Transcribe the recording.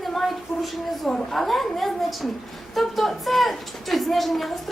Мають порушення зору, але незначні. Тобто це чуть зниження гостроти.